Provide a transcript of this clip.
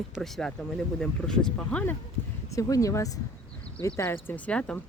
Про свято ми не будемо про щось погане. Сьогодні вас вітаю з цим святом.